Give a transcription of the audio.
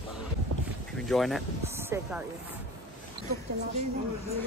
You enjoying it? Sick out here.